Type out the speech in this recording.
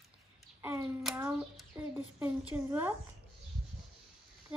And now the suspension work.